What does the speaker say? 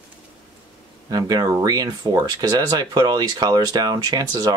And I'm going to reinforce, because as I put all these colors down, chances